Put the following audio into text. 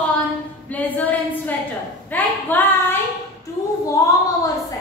On blazer and sweater, right? Why? To warm ourselves.